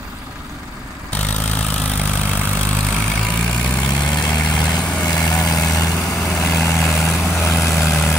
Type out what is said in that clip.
(no speech)